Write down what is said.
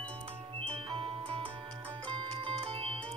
(no speech)